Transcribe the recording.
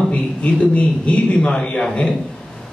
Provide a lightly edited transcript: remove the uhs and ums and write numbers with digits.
भी इतनी ही बीमारियां हैं।